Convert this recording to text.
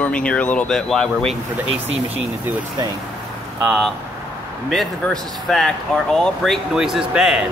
Here a little bit while we're waiting for the AC machine to do its thing. Myth versus fact, are all brake noises bad?